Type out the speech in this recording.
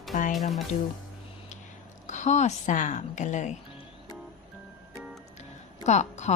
ไปเรามาดูข้อ 3 กันเลย เกาะขอ